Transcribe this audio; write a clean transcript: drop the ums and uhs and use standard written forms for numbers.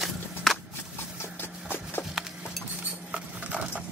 (no speech)